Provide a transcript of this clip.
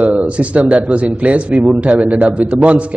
system that was in place, we wouldn't have ended up with the bond scam.